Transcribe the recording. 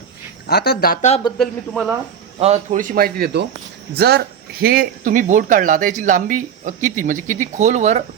आता दाताबद्दल मी तुम्हाला थोडीशी माहिती देतो. जर हे तुम्ही बोर्ड काढला, आता याची लांबी किती, म्हणजे किती खोलवर.